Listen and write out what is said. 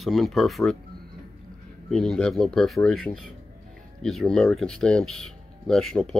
Some imperforate, meaning they have no perforations. These are American stamps, National